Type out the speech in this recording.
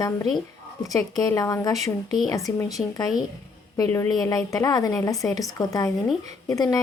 ಕೊತ್ತಂಬರಿ, ಚಕ್ಕೆ, ಲವಂಗ, ಶುಂಠಿ, ಹಸಿಮೆಣ್ಸಿನ್ಕಾಯಿ, ಬೆಳ್ಳುಳ್ಳಿ ಎಲ್ಲ ಇತ್ತಲ್ಲ, ಅದನ್ನೆಲ್ಲ ಸೇರಿಸ್ಕೋತಾ ಇದ್ದೀನಿ. ಇದನ್ನು.